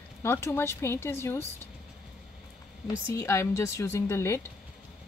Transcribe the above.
Not too much paint is used. You see, I'm just using the lid.